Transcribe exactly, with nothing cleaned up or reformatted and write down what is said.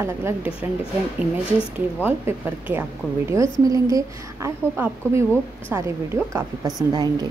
अलग अलग different different images के वॉलपेपर के आपको वीडियोस मिलेंगे। I hope आपको भी वो सारे वीडियो काफ़ी पसंद आएंगे।